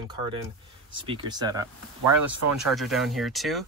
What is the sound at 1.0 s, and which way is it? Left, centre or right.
Speech, centre.